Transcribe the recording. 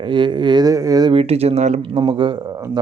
ഏത് ഏത് വീട്ടിൽ ചെന്നാലും നമുക്ക്.